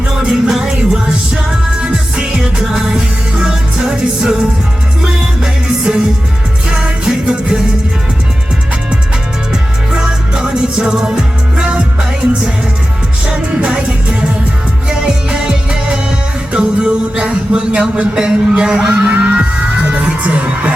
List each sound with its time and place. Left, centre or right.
0.1 s music: centre
9.9 s music: centre
13.7 s music: right
19.1 s music: right